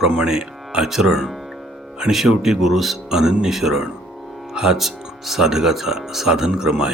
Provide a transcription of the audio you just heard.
प्रमाणे आचरण आणि शेवटी गुरुस अनन्य शरण हाच साधकाचा साधनक्रम आहे.